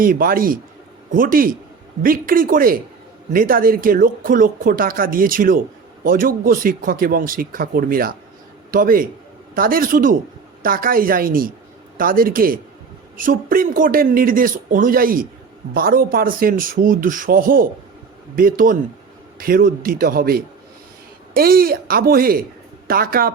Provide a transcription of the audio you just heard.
বাড়ি, ঘটি বিক্রি করে নেতাদেরকে লক্ষ লক্ষ টাকা দিয়েছিল অযোগ্য শিক্ষক এবং শিক্ষাকর্মীরা। তবে তাদের শুধু টাকাই যায়নি, তাদেরকে সুপ্রিম কোর্টের নির্দেশ অনুযায়ী 12% সুদ সহ বেতন ফেরত দিতে হবে। এই আবহে টাকা।